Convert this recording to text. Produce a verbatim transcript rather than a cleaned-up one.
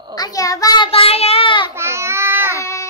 阿爺拜拜啊！拜啊！